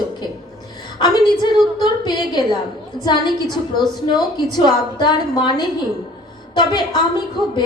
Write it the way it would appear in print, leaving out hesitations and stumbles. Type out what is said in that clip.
চোখে। আমি নিজের উত্তর পেয়ে গেলাম। জানি কিছু প্রশ্ন, কিছু আবদার মানেহীন, তবে আমি খুব।